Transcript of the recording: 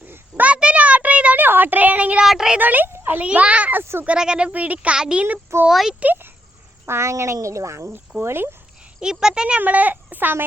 അപ്പൊ തന്നെ order ചെയ്തോളി. Order ചെയ്യണമെങ്കിൽ ഓർഡർ ചെയ്തോളി, അല്ലെങ്കിൽ സുക്കറക്കന്റെ പീടി കടിയിൽ നിന്ന് പോയിട്ട് വാങ്ങണമെങ്കിൽ വാങ്ങിക്കോളി. ഇപ്പൊ തന്നെ നമ്മള് സമയം.